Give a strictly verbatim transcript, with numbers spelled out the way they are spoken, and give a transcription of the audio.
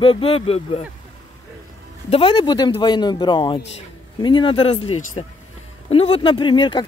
Б-б-б-б. Давай не будем двойной брать. Мне надо развлечься. Ну вот, например, как.